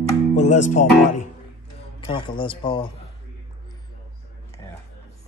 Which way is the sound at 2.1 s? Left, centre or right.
Centre.